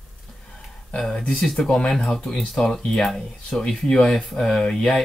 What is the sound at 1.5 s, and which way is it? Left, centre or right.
Speech, centre.